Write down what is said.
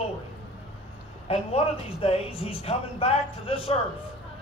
Glory. And one of these days, he's coming back to this earth.